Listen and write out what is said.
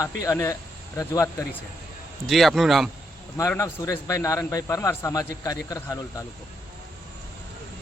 આપી અને રજૂઆત કરી છે. જી, આપનું નામ? મારું નામ સુરેશભાઈ નારાયણભાઈ પરમાર, સામાજિક કાર્યકર, હાલોલ તાલુકો.